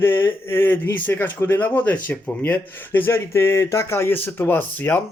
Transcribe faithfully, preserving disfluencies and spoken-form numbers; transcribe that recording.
dni czekać, kiedy na wodę ciepłą, nie? Jeżeli te, taka jest sytuacja,